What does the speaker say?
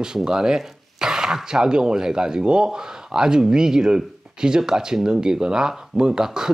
순간에 탁 작용을 해가지고 아주 위기를 기적같이 넘기거나 뭔가.